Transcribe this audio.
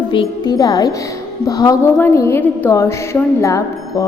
ব্যক্তিরাই ভগবানের দর্শন লাভ।